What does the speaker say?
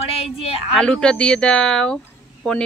এই যে আলুটা দিয়ে দাও। পনির।